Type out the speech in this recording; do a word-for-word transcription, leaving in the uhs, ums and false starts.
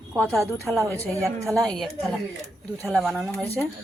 কথা দু থালা হয়েছে, এই এক থালা, এই এক থালা, দু থালা বানানো হয়েছে।